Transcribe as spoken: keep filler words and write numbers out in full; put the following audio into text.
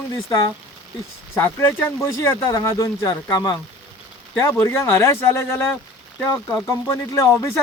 दिसता की साखळेच्यान बशी येतात हांगा दोन चार कामाक. त्या भुरग्यांक हरेस जाले जाल्यार त्या कंपनीतले ऑफिसर.